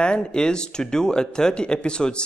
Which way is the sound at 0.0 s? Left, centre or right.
Left.